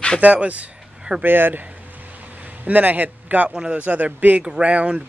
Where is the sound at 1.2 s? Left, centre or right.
Right.